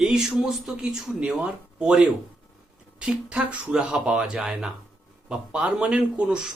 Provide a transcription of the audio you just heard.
এই সমস্ত কিছু নেওয়ার পরেও ঠিকঠাক সুরাহা পাওয়া যায় না বা পার্মানেন্ট কোনো।